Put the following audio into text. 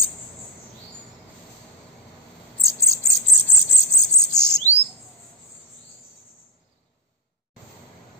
(no speech)